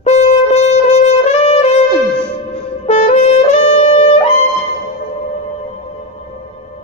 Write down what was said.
(no speech)